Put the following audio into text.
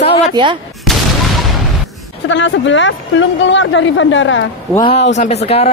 Pesawat ya? 10.30 belum keluar dari bandara. Wow, sampai sekarang.